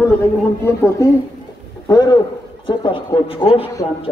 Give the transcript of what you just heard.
Yul jun tiempo ti', pero tzet pax kotx'oxkan.